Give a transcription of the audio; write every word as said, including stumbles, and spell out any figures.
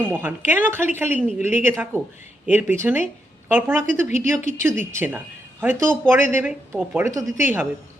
মহান। কেন খালি খালি লেগে থাকো এর পেছনে? কল্পনা কিন্তু ভিডিও কিচ্ছু দিচ্ছে না, হয়তো পরে দেবে, পরে তো দিতেই হবে।